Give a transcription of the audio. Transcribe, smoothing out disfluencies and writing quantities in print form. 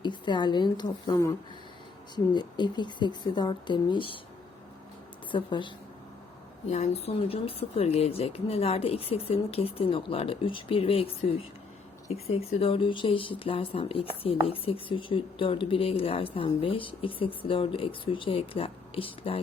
X değerlerinin toplamı. Şimdi fx eksi 4 demiş. 0. Yani sonucum 0 gelecek. Nelerde? X eksenini kestiği noktalarda 3, 1 ve eksi 3. X eksi 4'ü 3'e eşitlersem eksi 7, x eksi 3'ü 4'ü 1'e eklersem 5, x eksi 4'ü eksi 3'e eşitlersem.